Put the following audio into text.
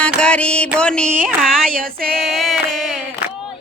ગરીબોની હાય છે રે.